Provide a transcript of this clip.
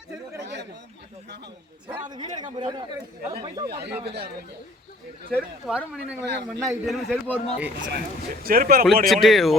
செருப்பு வரும் மணி நாங்க மண்ணாகிட்டு செருப்பு வருமா? குளிச்சுட்டு.